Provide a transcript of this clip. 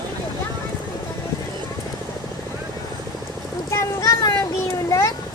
जंगल आ गई हूँ ना।